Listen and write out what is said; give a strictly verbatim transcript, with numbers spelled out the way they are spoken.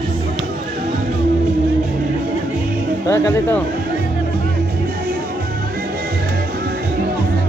Carlito.